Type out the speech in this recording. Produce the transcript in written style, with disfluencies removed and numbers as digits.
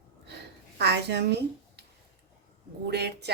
আজ আমি গুড়ের চা।